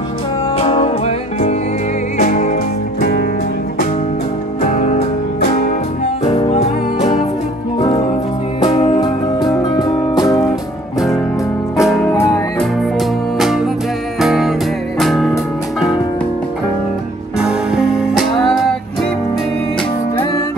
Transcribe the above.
Away has left a pool of tears, crying for the day that keep me standing.